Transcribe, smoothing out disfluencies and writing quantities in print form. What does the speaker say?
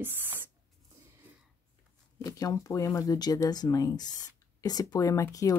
E aqui é um poema do Dia das Mães. Esse poema aqui eu